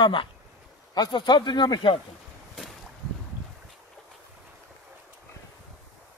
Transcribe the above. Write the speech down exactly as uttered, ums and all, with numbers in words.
هسه صار الدنيا مشاكل.